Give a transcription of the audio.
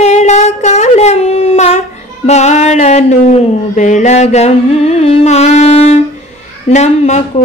ಬೆಳಕಲಮ್ಮ ಬಾಳನು ಬೆಳಗಮ್ಮ ನಮ್ಮ.